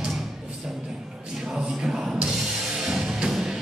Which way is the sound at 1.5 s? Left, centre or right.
Centre.